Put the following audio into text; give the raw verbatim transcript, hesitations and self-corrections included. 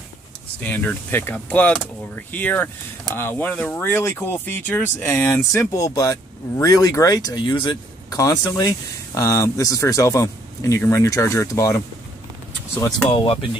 Standard pickup plug over here. Uh, one of the really cool features, and simple but really great, I use it constantly. Um, this is for your cell phone, and you can run your charger at the bottom. So let's follow up into